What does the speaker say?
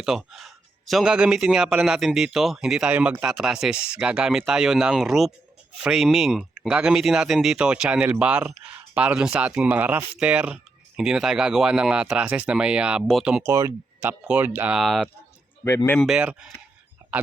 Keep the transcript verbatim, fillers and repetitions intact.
Ito. So ang gagamitin nga pala natin dito, hindi tayo magtatrusses. Gagamit tayo ng roof framing. Ang gagamitin natin dito, channel bar para dun sa ating mga rafter. Hindi na tayo gagawa ng uh, trusses na may uh, bottom chord, top chord, uh, web member.